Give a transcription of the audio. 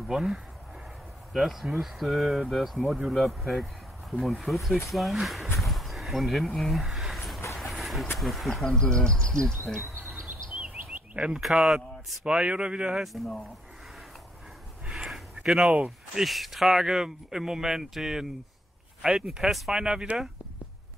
Gewonnen. Das müsste das Modular Pack 45 sein. Und hinten ist das bekannte Field Pack. MK2 oder wie der heißt? Genau. Genau, ich trage im Moment den alten Pathfinder wieder.